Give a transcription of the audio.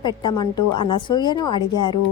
పెట్టమంటూ అనసూయను అడిగారు.